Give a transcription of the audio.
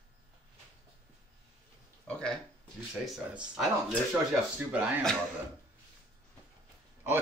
Okay, you say so. I don't. This shows you how stupid I am about that. Oh,